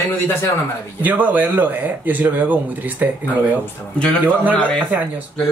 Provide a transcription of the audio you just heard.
Nuditas era una maravilla. Yo no puedo verlo, ¿eh? Yo sí lo veo como muy triste y no lo veo. Yo lo he visto alguna vez. Hace años.